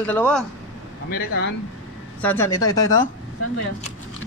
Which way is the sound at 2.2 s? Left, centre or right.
Centre.